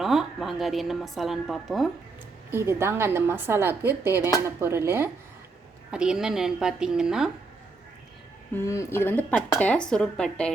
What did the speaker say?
வாங்க அது என்ன மசாலான்னு பார்ப்போம். இது தாங்க அந்த மசாலாவுக்கு தேவையான பொருள். அது என்னென்னு பார்த்தீங்கன்னா, இது வந்து பட்டை, சுருட்பட்டை.